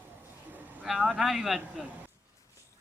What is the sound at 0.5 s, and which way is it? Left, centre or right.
Vehicle, right.